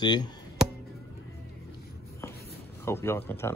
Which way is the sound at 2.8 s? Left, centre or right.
Centre.